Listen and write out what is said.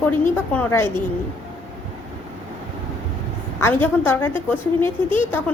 করিনি বা কোনোটাই দিইনি। আমি যখন তরকারিতে কসুরি মেথি দিই তখন।